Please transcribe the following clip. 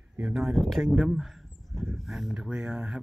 United Kingdom, and we are having